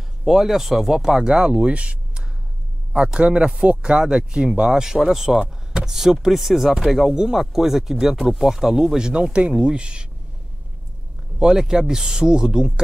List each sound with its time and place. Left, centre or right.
0.2 s speech: centre
5.4 s vehicle: centre
5.9 s speech: centre
11.3 s speech: centre